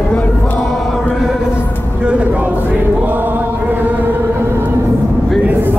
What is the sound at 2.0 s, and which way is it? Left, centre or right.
Chant, centre.